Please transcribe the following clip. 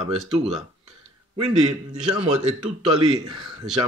Apertura. Quindi diciamo è tutto lì, diciamo.